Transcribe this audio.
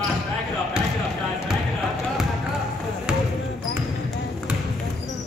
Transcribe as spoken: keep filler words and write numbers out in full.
Back it up, back it up, guys, back it up. Back up, back up. Back it up, back it up, back it up, back it up.